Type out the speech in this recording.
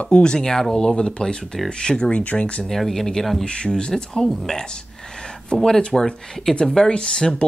Oozing out all over the place with their sugary drinks in there. They're going to get on your shoes. It's a whole mess. For what it's worth, it's a very simple